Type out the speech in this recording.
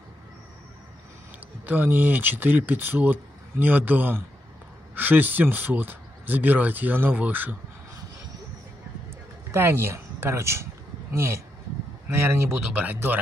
Да не, 4500 не отдам. 6700. Забирайте, она ваша. Да не, короче, не, наверное, не буду брать, дорого.